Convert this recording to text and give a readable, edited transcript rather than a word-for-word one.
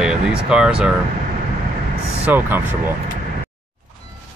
These cars are so comfortable.